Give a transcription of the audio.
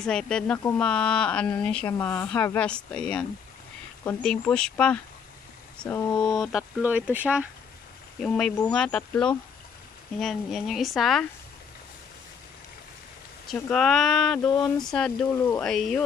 Excited na ko ma-harvest. Ayan. Konting push pa. So, tatlo ito siya. Yung may bunga, tatlo. Ayan, yan yung isa. Tsaka, doon sa dulo ay yun.